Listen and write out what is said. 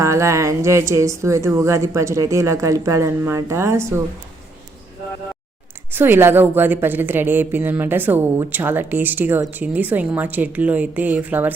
చాలా ఎంజాయ్ చేస్తూ అయితే ఉగాది పచ్చడి అయితే ఇలా కలిపాడనమాట. సో ఇలాగా ఉగాది పచ్చడి అయితే రెడీ అయిపోయింది అనమాట. సో చాలా టేస్టీగా వచ్చింది. సో ఇంక మా చెట్టులో అయితే ఫ్లవర్స్.